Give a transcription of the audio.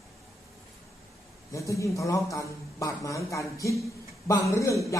แล้วถ้ายิ่งทะเลาะกันบาดหมางกันคิดบางเรื่อง